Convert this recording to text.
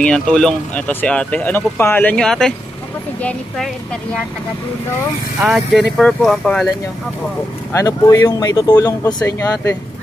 Hingi ng tulong. Ito si ate. Ano po pangalan nyo, ate? Ako si Jennifer Imperial, Tagadulong. Ah, Jennifer po ang pangalan nyo. Opo. Ano po yung maitutulong ko sa inyo, ate?